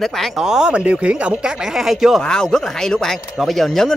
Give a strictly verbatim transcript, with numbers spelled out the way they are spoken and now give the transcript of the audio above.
Các bạn. Đó, mình điều khiển cầu múc cát bạn thấy hay chưa? Wow, rất là hay luôn các bạn. Rồi bây giờ nhấn.